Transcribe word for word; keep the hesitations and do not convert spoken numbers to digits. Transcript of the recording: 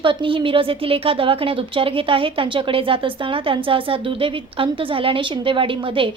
पत्नी ही मिरज येथील एका दवाखान्यात उपचार घेत आहे. त्यांच्याकडे जात असताना त्यांचा असा दुर्दैवी अंत झाल्याने शिंदेवाडीमध्ये.